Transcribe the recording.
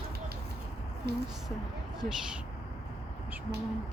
Ну все, їж. Їж маленький.